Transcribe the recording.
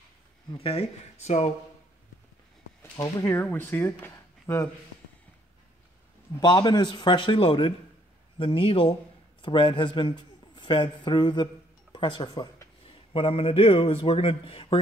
Okay, so over here we see the bobbin is freshly loaded. The needle thread has been fed through the presser foot. What I'm going to do is we're going to